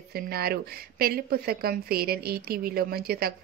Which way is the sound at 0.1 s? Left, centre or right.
Right.